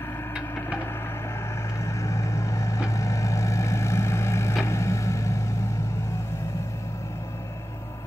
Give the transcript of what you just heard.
(no speech)